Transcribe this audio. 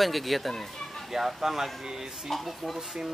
Kegiatannya? Kegiatan lagi sibuk ngurusin.